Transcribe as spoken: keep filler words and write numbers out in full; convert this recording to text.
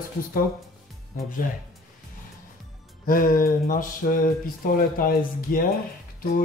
Spustą. Dobrze. E, nasz pistolet A S G, który